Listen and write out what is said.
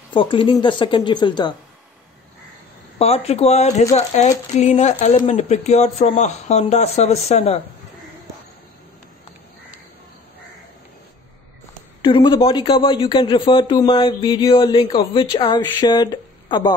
For cleaning the secondary filter. Part required is an air cleaner element procured from a Honda service center. To remove the body cover, you can refer to my video link of which I have shared above.